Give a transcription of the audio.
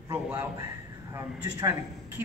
Roll out. Just trying to keep.